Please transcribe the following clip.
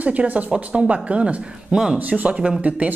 Você tira essas fotos tão bacanas? Mano, se o sol estiver muito intenso,